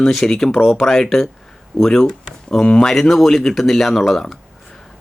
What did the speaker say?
ശരിക്കും പ്രോപ്പറായിട്ട് ഒരു മരുന്ന് പോലും കിട്ടുന്നില്ല എന്നുള്ളതാണ്.